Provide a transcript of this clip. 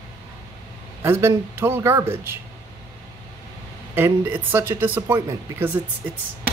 has been total garbage. And it's such a disappointment because it's